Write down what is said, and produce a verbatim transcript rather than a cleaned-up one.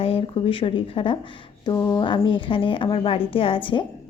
এর খুবই শরীর খারাপ, তো আমি এখানে আমার বাড়িতে আছে।